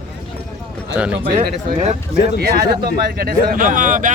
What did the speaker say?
మొత్తానికి.